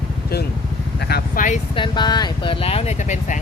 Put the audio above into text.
จึงนะครับไฟ standby เปิดแล้วเนี่ยจะเป็นแสง